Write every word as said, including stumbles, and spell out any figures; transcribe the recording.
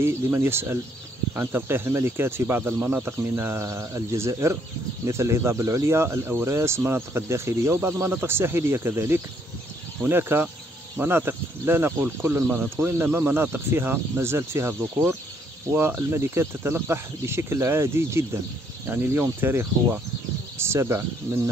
لمن يسأل عن تلقيح الملكات في بعض المناطق من الجزائر مثل الهضاب العليا، الأوراس، المناطق الداخلية وبعض المناطق الساحلية كذلك. هناك مناطق، لا نقول كل المناطق، وإنما مناطق فيها ما زالت فيها الذكور والملكات تتلقح بشكل عادي جدا. يعني اليوم تاريخ هو السابع من.